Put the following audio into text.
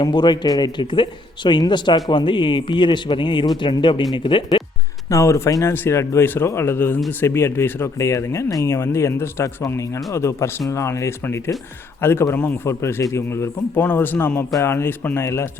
80 ரூபாய்க்கு ட்ரேட் ஆகிட்டு இருக்குது. ஸோ இந்த ஸ்டாக் வந்து பிஇ ரேஷியோ பார்த்தீங்கன்னா 22 அப்படின்னு இருக்குது. நான் ஒரு ஃபைனான்சியல் அட்வைசரோ அல்லது வந்து செபி அட்வைசரோ கிடையாதுங்க. நீங்கள் வந்து எந்த ஸ்டாக்ஸ் வாங்கினீங்கனாலும் அது பர்சனலாக அனலைஸ் பண்ணிவிட்டு அதுக்கப்புறமா உங்கள் போர்ட்ஃபோலியோ சேர்த்து உங்களுக்கு விருப்பம். போன வருஷம் நம்ம இப்போ அனலைஸ் பண்ண எல்லா